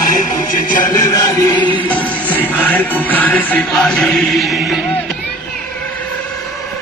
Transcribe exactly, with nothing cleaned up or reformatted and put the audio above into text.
तुझे चल रही, सिपाही पुकारे सिपाही।